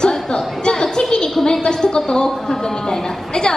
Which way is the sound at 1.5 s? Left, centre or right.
Left.